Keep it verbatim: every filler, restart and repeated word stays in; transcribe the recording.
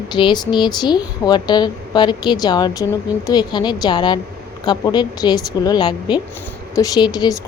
Dress নিয়েছি water পার্কে যাওয়ার জন্য, কিন্তু এখানে জারার কাপড়ের ড্রেসগুলো লাগবে, তো সেই ড্রেস।